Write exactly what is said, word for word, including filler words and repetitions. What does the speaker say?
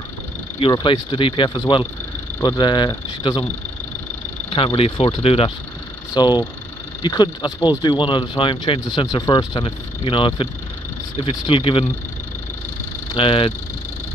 you replace the D P F as well. But uh, she doesn't, can't really afford to do that. So you could, I suppose, do one at a time, change the sensor first, and if you know if it if it's still giving uh,